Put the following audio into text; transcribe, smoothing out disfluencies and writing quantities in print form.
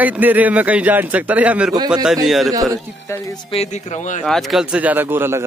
इतने रे मैं कहीं जा नहीं सकता ना यार, मेरे को पता नहीं यार, पर इस पे दिख रहा हूँ आजकल से ज्यादा गोरा लग।